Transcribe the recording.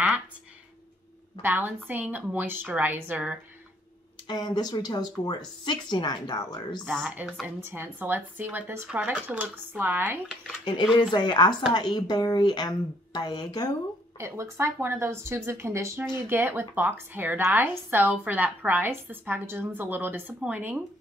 Matte Balancing Moisturizer. And this retails for $69. That is intense. So let's see what this product looks like. And it is a acai berry and Baego. It looks like one of those tubes of conditioner you get with box hair dye. So for that price, this packaging is a little disappointing.